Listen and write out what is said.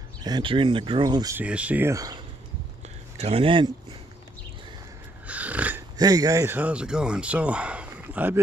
Entering the Grove, see you, see ya. Coming in. Hey guys, how's it going? So, I've been